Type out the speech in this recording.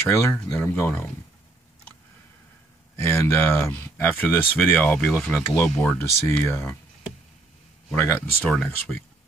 Trailer, then I'm going home. And after this video, I'll be looking at the loadboard to see what I got in store next week.